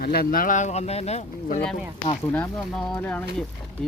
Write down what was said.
അല്ല, എന്നാളാ വന്നതിന് സുനാമിയാ? ആ സുനാമി വന്ന പോലെ ആണെങ്കിൽ ഈ.